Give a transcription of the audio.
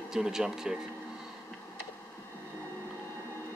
Doing the jump kick.